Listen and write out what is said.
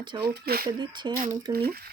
আচ্ছা, ও কি একটা দিচ্ছে, আমি একটু নিই।